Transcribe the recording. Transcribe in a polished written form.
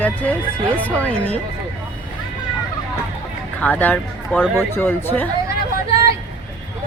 গেছে, শেষ হয়নি, খাওয়া দাওয়ার পর্ব চলছে।